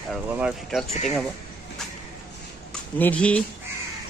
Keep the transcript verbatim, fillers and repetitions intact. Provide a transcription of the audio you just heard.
আৰু আমাৰ ভিতৰত শ্বুটিং হ'ব। নিধি।